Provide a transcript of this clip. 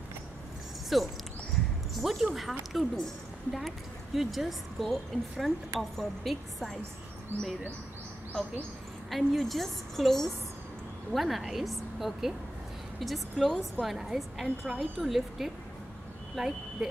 So what you have to do, that you just go in front of a big size mirror, okay, and you just close one eyes, okay, you just close one eyes and try to lift it like this.